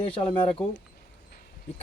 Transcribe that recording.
ఆదేశాల మేరకు.